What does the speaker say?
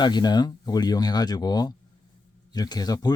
기능 이걸 이용해 가지고 이렇게 해서 볼.